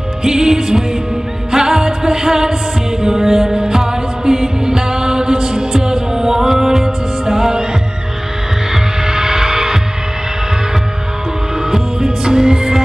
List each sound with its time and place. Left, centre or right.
0.2 s music: right
8.7 s hum: centre
11.7 s music: centre